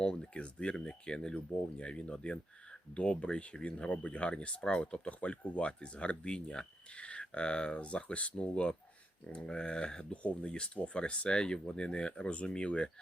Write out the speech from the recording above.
Змовники, здирники, нелюбовні, а він один добрий, він робить гарні справи, тобто хвалькуватість, гординя захлеснуло духовне єство фарисеїв, вони не розуміли.